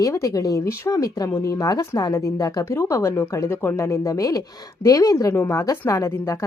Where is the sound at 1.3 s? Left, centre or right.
Left.